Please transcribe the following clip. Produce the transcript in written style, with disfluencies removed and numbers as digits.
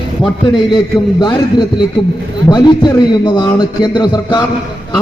പട്ടിണിയിലേക്കും ദാരിദ്ര്യത്തിലേക്കും വലിച്ചെറിയുന്നതാണ് കേന്ദ്ര സർക്കാർ.